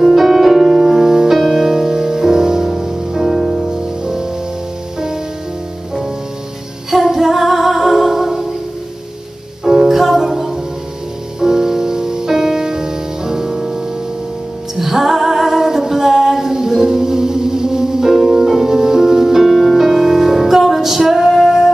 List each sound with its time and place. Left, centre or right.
0.0 s music: centre
4.0 s music: centre
6.9 s female singing: centre
7.8 s music: centre
9.7 s music: centre
14.8 s music: centre
18.1 s music: centre